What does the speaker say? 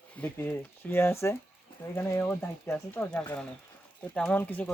ব্যক্তি শুয়ে আছে। তো এখানে ওর দায়িত্বে আছে, তো যার কারণে তো তেমন কিছু।